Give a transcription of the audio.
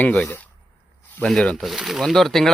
ತೆಂಗು ಇದು ಬಂದಿರುವಂಥದ್ದು. 1.5 ತಿಂಗಳ.